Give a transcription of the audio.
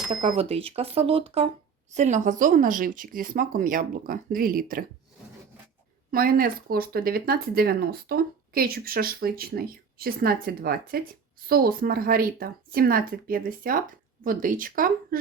Така водичка солодка, сильно газована, живчик зі смаком яблука 2 літри. Майонез коштує 19,90, кетчуп шашличний 16,20, соус Маргарита 17,50, водичка.